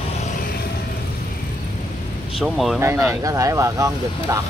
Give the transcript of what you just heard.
Số 10 cây này có thể bà con giật cái đọt.